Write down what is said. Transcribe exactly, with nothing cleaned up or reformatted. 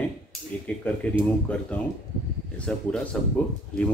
एक एक करके रिमूव करता हूँ, ऐसा पूरा सबको रिमूव।